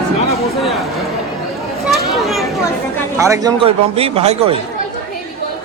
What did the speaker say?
আরেকজন কই পম্পি ভাই কই?